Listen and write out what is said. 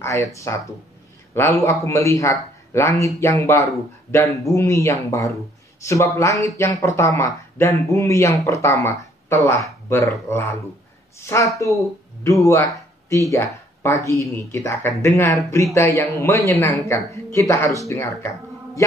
Ayat 1. Lalu aku melihat langit yang baru dan bumi yang baru. Sebab langit yang pertama dan bumi yang pertama telah berlalu. 1, 2, 3. Pagi ini kita akan dengar berita yang menyenangkan. Kita harus dengarkan.